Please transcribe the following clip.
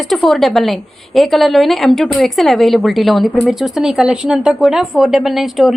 Just 499. ఏ కలర్లో అయినా M to 2XL అవైలబిలిటీలో ఉంది. ఇప్పుడు మీరు చూస్తున్న ఈ కలెక్షన్ అంతా కూడా 499 స్టోర్.